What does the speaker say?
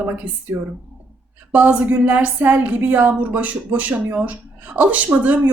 İstiyorum. Bazı günler sel gibi yağmur boşanıyor. Alışmadığım.